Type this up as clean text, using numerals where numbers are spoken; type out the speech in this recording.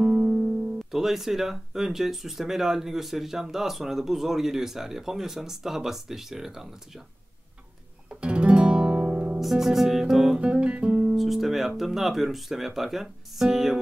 Dolayısıyla önce süslemeli halini göstereceğim. Daha sonra da bu zor geliyorsa eğer yapamıyorsanız daha basitleştirerek anlatacağım. Si, si, si, do. Süsleme yaptım. Ne yapıyorum süsleme yaparken? Si'ye